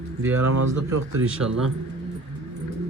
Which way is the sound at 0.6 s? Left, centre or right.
Right.